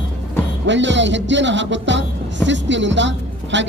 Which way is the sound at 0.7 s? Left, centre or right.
Right.